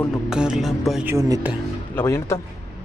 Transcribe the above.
Colocar la bayoneta. La bayoneta.